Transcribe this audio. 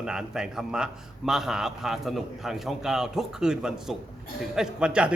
นานแฝงธรรมะมหาพาสนุกทางช่อง 9 ทุกคืนวันศุกร์ถึงเอ้ยวันจันทร์